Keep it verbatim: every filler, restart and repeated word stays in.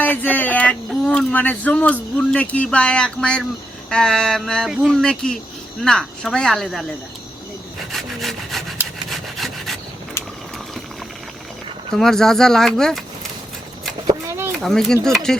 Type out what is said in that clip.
যে এক বোন মানে যমজ বোন নাকি বা এক মায়ের আহ, বোন নাকি, না, সবাই আলাদা আলাদা। তোমার যা যা লাগবে আমি কিন্তু ঠিক।